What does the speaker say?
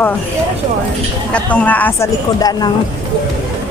Katong naa sa likodan ng.